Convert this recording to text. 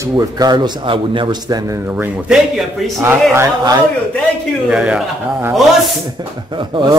With Carlos, I would never stand in the ring with him. Thank you, I appreciate it. I love you. Thank you. Yeah. Os.